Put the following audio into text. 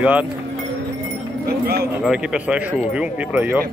Obrigado. Agora aqui, pessoal, é show, viu? Um pipa aí, ó.